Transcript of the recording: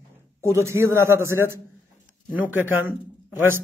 Ku do të hidhen ata të cilët nuk e kanë.